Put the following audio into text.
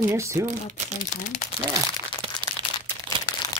Years too. About the same time. Yeah.